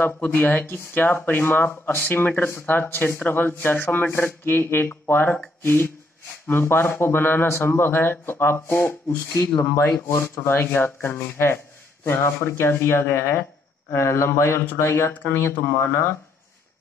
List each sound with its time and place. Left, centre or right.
0.0 s a man's voice: left